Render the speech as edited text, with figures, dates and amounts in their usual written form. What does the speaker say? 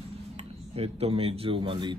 Ito medyo maliit.